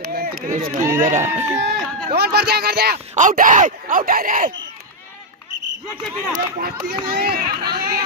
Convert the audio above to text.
जरा आउट आहे, आउट आहे रे.